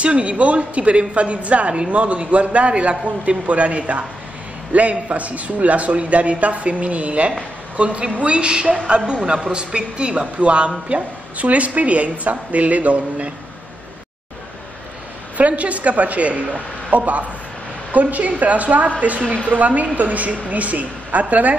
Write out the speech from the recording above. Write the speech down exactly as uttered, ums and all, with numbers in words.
Di volti per enfatizzare il modo di guardare la contemporaneità. L'enfasi sulla solidarietà femminile contribuisce ad una prospettiva più ampia sull'esperienza delle donne. Francesca Paciello, O P A F, concentra la sua arte sul ritrovamento di sé, di sé attraverso